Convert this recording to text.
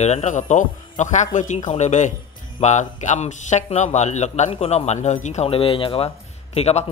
Đánh rất là tốt, nó khác với 90dB và cái âm sắc nó và lực đánh của nó mạnh hơn 90dB nha các bác. Khi các bác.